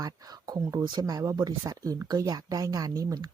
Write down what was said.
คงรู้ใช่ไหมว่าบริษัทอื่นก็อยากได้งานนี้เหมือน